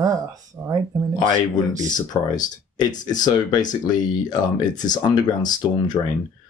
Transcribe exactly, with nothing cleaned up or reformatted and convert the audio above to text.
Earth, right? I mean, it's, I wouldn't be surprised. It's, it's so basically, um, it's this underground storm drain.